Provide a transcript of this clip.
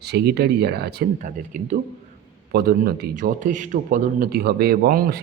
Secretary যারা আছেন তাদের কিন্তু পদোন্নতি, যথেষ্ট পদোন্নতি হবে এবং।